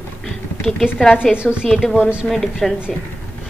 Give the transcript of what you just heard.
कि किस तरह से एसोसिएटिव और उसमें डिफरेंस है।